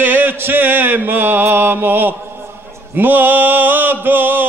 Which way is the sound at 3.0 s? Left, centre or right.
Right.